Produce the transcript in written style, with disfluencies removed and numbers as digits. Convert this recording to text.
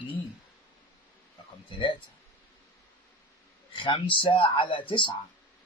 2. رقم 3 5 على 9.